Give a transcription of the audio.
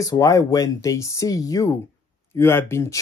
Why when they see you, you have been